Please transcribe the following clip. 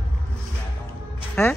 हैं?